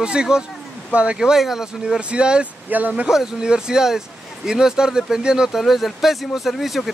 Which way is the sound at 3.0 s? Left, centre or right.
Centre.